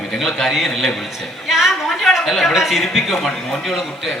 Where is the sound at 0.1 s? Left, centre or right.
Centre.